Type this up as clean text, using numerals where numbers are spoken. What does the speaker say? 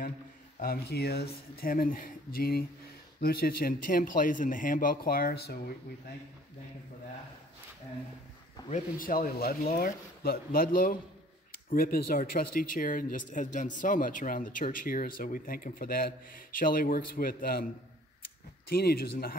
He is Tim and Jeannie Lucic, and Tim plays in the handbell choir, so we thank him for that. And Rip and Shelley Ludlow. Rip is our trustee chair and just has done so much around the church here, so we thank him for that. Shelley works with teenagers in the high